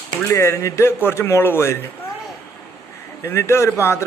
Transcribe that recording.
ഉള്ളി അരിഞ്ഞിട്ട് കുറച്ച് മുളക് അരിഞ്ഞു. എന്നിട്ട് ഒരു പാത്രം.